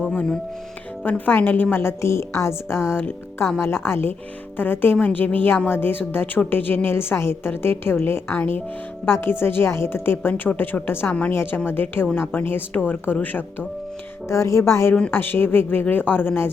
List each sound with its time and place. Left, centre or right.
1.0 s a woman's voice: left
1.7 s a woman's voice: left
4.9 s a woman's voice: left
5.6 s a woman's voice: left
6.9 s a woman's voice: left
14.3 s speech: left
15.1 s a woman's voice: left